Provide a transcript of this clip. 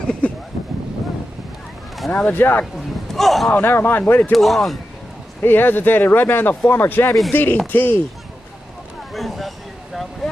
And now the Jock. Oh, never mind. Waited too long. He hesitated. Redman, the former champion, DDT.